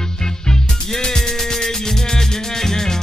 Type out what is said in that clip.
Yeah.